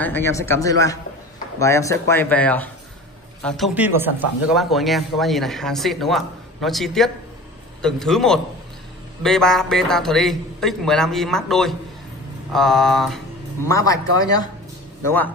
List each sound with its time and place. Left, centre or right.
0.0 s speech: centre